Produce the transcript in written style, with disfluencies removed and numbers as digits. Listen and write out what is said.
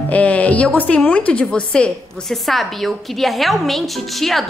E eu gostei muito de você, você sabe, eu queria realmente te adotar.